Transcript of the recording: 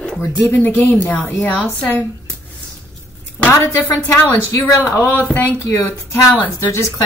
We're deep in the game now. Yeah, I'll say. A lot of different talents. You really, oh, thank you. Talents. They're just